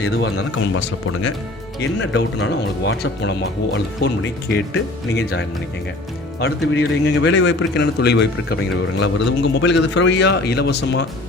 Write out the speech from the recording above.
எதுவாக இருந்தாலும் கமெண்ட் பாக்ஸில் போடுங்க. என்ன டவுட்னாலும் உங்களுக்கு வாட்ஸ்அப் மூலமாகவோ அல்லது ஃபோன் பண்ணி கேட்டு நீங்கள் ஜாயின் பண்ணிக்கோங்க. அடுத்த வீடியோவில் எங்கெங்கே வேலை வாய்ப்பு இருக்குது, என்னென்ன தொழில் வாய்ப்பு இருக்குது அப்படிங்கிற விவரங்களாக வருது. உங்கள் மொபைலுக்கு அது ஃப்ரீயாக இலவசமாக.